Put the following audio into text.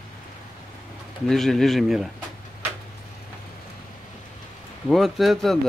Лежи, лежи, Мира. Вот это да.